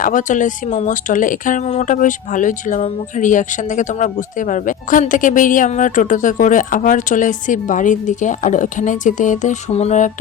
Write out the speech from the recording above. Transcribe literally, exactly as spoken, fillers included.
আবার চলে এসেছি মোমো স্টলে। এখানের মোমোটা বেশ ভালোই ছিল, আমার মুখের রিয়াকশন দেখে তোমরা বুঝতেই পারবে। ওখান থেকে বেরিয়ে আমরা টোটোতে করে আবার চলে এসেছি বাড়ির দিকে। আর ওখানে যেতে যেতে সুমনের একটা।